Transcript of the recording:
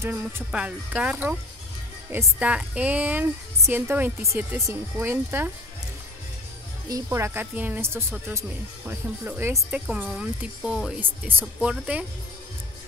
Mucho para el carro. Está en 127.50. Y por acá tienen estos otros, miren, por ejemplo este como un tipo soporte.